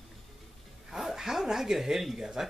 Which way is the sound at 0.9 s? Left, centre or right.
Centre.